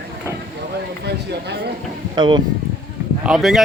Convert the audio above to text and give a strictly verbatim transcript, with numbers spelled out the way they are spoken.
เดี๋ยวไปไฟเชียร์ได้ไหม ครับผม เอาเป็นไง